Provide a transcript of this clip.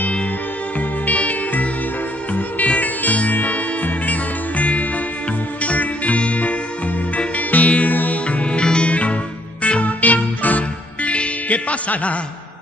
¿Qué pasará?